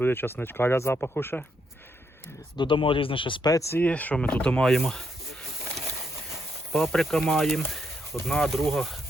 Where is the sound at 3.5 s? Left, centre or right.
Left.